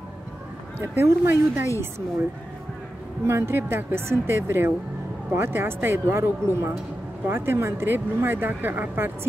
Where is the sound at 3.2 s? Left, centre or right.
Right.